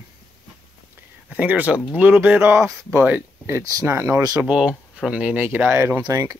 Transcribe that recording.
I think there's a little bit off, but it's not noticeable from the naked eye, I don't think.